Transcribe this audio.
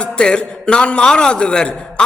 கர்த்தர், நான் மாறாதவர்.